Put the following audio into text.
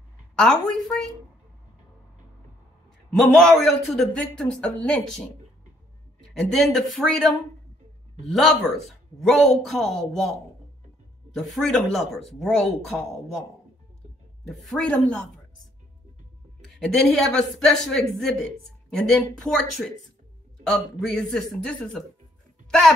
Are we free? Memorial to the victims of lynching. And then the Freedom Lovers Roll Call Wall. The Freedom Lovers Roll Call Wall. The Freedom Lovers. And then he have a special exhibits and then portraits of resistance. This is a fabulous.